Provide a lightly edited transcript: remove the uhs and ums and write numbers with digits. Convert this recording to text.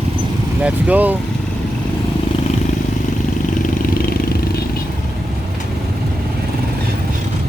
Let's go.